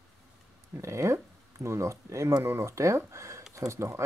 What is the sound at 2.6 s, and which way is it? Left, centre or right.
Speech, right.